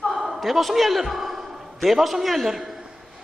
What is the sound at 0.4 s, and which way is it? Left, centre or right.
A man's voice, centre.